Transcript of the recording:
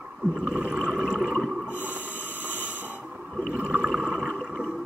(no speech)